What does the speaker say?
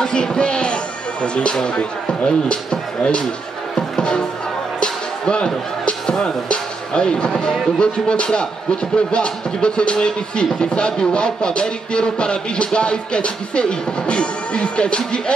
Tá ligado? Aí, aí. Mano, aí, eu vou te mostrar, vou te provar que você não é MC. Cê sabe o alfabeto inteiro para me julgar. Esquece de C, I, I, esquece de